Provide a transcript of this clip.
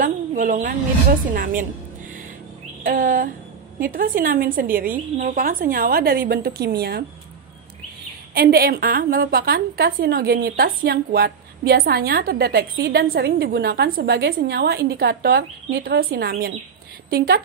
Golongan nitrosinamin. Nitrosinamin sendiri merupakan senyawa dari bentuk kimia. NDMA merupakan karsinogenitas yang kuat, biasanya terdeteksi dan sering digunakan sebagai senyawa indikator nitrosinamin. Tingkat